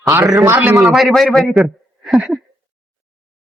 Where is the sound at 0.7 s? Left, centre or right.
Centre.